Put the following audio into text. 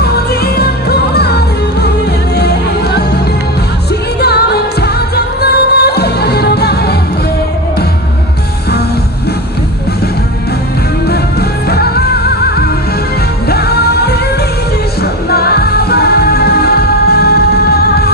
오지 않고 나를 보내네. 시간은 차장 넘어 들어가는데 나를 잊으셨나봐.